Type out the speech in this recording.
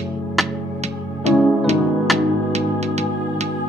(no speech)